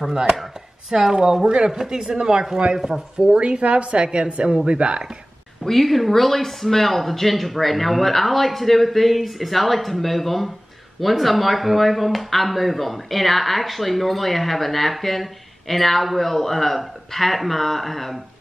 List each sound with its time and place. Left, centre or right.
0.1 s speech: right
1.4 s speech: right
1.7 s speech: centre
2.0 s speech: right
3.3 s a woman's voice: right
5.6 s speech: centre